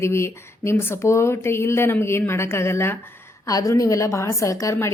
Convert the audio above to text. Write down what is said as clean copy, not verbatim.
ನಿಮ್ಮ ಸಪೋರ್ಟ್ ಇಲ್ಲದೆ ನಮ್ಗೆ ಏನು ಮಾಡೋಕ್ಕಾಗಲ್ಲ. ಆದರೂ ನೀವೆಲ್ಲ ಭಾಳ ಸಹಕಾರ ಮಾಡಿ.